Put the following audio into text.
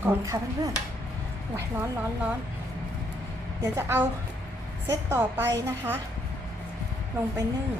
ก่อนค่ะเพื่อนๆโอ้ยร้อนร้อนร้อน เดี๋ยวจะเอา เซตต่อไปนะคะ ลงไปนึ่ง